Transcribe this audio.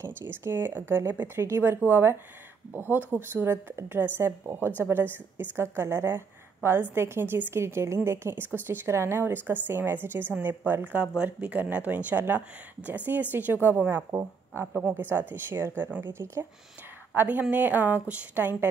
जी इसके गले पे 3D work हुआ हुआ है, बहुत खूबसूरत ड्रेस है, बहुत ज़बरदस्त इसका कलर है। वाल्स देखें जी, इसकी डिटेलिंग देखें, इसको स्टिच कराना है और इसका same as it is हमने पर्ल का वर्क भी करना है। तो इंशाल्लाह जैसे ही स्टिच होगा वो मैं आपको आप लोगों के साथ शेयर करूँगी, ठीक है। अभी हमने कुछ टाइम पहले।